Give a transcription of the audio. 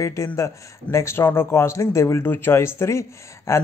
In the next round of counseling, they will do choice 3, and